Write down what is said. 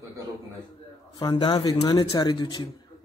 Van David ǀnane tsari du tsim.